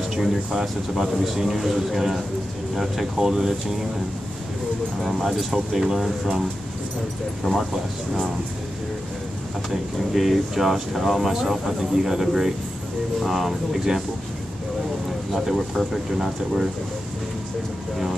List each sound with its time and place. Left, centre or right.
0.1 s speech: centre
5.0 s speech: centre
10.1 s speech: centre
11.6 s speech: centre
15.3 s speech: centre